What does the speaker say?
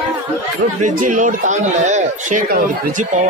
Bro, fridge load தாங்கல, ஷேக் ஆகுது. Fridge போக.